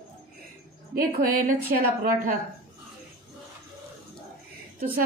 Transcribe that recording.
ݙیکھو اے لچھے والا پراٹھا۔ تساں۔